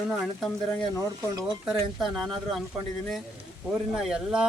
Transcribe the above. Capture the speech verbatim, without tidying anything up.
ಅಣ್ಣ ತಮ್ಮದಿರಂಗೆ ನೋಡ್ಕೊಂಡು ಹೋಗ್ತಾರೆ ಅಂತ ನಾನಾದರೂ ಅಂದ್ಕೊಂಡಿದ್ದೀನಿ. ಊರಿನ ಎಲ್ಲ.